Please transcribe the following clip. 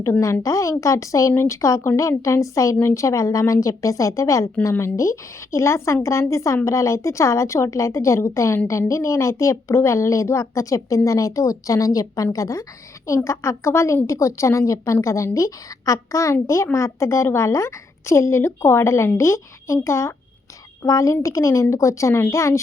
ఉంటుందంట. ఇంకా అటు సైడ్ నుంచి కాకుండా ఎంట్రన్స్ సైడ్ నుంచే వెళ్దామని చెప్పేసి అయితే వెళ్తున్నామండి. ఇలా సంక్రాంతి సంబరాలు అయితే చాలా చోట్ల అయితే జరుగుతాయంటండి. నేనైతే ఎప్పుడూ వెళ్ళలేదు, అక్క చెప్పిందని అయితే వచ్చానని చెప్పాను కదా. ఇంకా అక్క వాళ్ళ ఇంటికి వచ్చానని చెప్పాను కదండి. అక్క అంటే మా అత్తగారు వాళ్ళ చెల్లెలు కోడలండి. ఇంకా వాళ్ళ ఇంటికి నేను ఎందుకు వచ్చానంటే.